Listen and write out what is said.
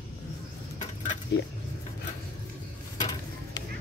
Iya.